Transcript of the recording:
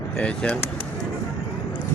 Heykel.